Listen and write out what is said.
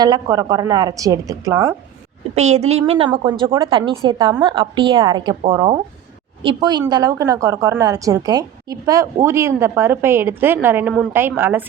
நல்லா கொர கொரன்னு அரைச்சி எடுத்துக்கலாம். இப்போ எதுலேயுமே நம்ம கொஞ்சம் கூட தண்ணி சேர்த்தாம அப்படியே அரைக்க போகிறோம். இப்போது இந்த அளவுக்கு நான் கொர கொரன்னு அரைச்சிருக்கேன். இப்போ ஊறி இருந்த பருப்பை எடுத்து நான் 2-3 டைம் அலசி.